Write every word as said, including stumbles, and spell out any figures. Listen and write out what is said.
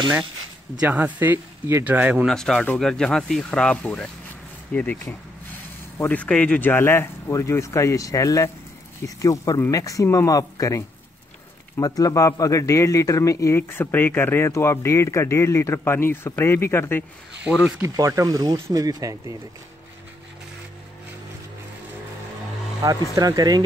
है जहाँ से ये ड्राई होना स्टार्ट हो गया और जहाँ से ये ख़राब हो रहा है, ये देखें। और इसका ये जो जाला है और जो इसका ये शेल है, इसके ऊपर मैक्सिमम आप करें, मतलब आप अगर डेढ़ लीटर में एक स्प्रे कर रहे हैं तो आप डेढ़ का डेढ़ लीटर पानी स्प्रे भी करते और उसकी बॉटम रूट्स में भी फेंकते हैं। देखें आप इस तरह करेंगे।